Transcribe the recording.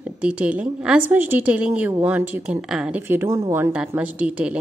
With detailing. As much detailing you want, you can add. If you don't want that much detailing,